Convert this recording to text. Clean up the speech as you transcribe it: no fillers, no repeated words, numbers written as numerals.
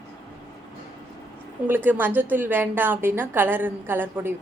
உங்களுக்கு மஞ்சத்தூள் வேண்டாம் அப்படின்னா கலர் பொடி.